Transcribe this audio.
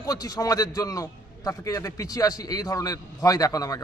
করছি সমাজের জন্য, তা থেকে যাতে পিছিয়ে আসি, এই ধরনের ভয় দেখানো আমাকে।